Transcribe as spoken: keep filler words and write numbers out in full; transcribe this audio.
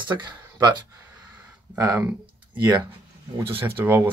But um, yeah, we'll just have to roll with.